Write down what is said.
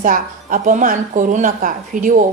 अपमान करू नका. व्हिडिओ.